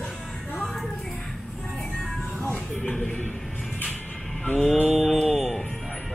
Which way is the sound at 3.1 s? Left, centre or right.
Left.